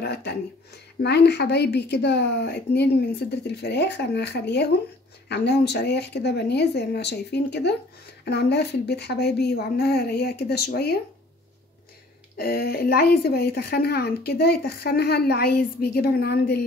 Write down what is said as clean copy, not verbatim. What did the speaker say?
تانية. معانا حبايبي كده اتنين من صدرة الفراخ، أنا خلياهم عاملاهم شرايح كده بانيه زي ما شايفين كده. أنا عاملاها في البيت حبايبي وعاملاها رقيقه كده شوية. اللي عايز يبقى يتخنها عن كده يتخنها، اللي عايز بيجيبها من عند.